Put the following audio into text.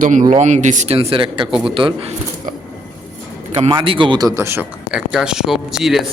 একদম লং ডিস্টেন্সের একটা কবুতর, একটা মাদি কবুতর দর্শক, একটা সবজি।